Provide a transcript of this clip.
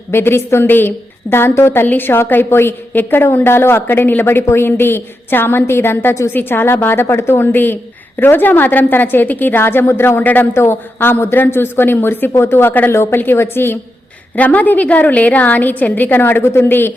బెదిరిస్తుంది. దాంతో తల్లి షాక్ అయిపోయి ఎక్కడ ఉండాలో అక్కడే నిలబడిపోయింది. చామంతి ఇదంతా చూసి చాలా బాధపడుతూ ఉంది. రోజా మాత్రం తన చేతికి రాజముద్ర ఉండడంతో ఆ ముద్రను చూసుకొని మురిసిపోతూ అక్కడ లోపలికి వచ్చి రమాదేవి గారు లేరా అని చంద్రికను అడుగుతుంది.